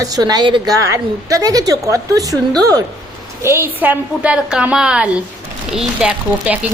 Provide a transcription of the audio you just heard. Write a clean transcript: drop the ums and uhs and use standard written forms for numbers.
সোনাইয়ের গা আর মুখটা দেখেছো কত সুন্দর। এই শ্যাম্পুটার কামাল। এই দেখো প্যাকিং।